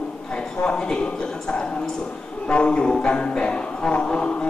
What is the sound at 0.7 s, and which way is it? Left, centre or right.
Speech, centre.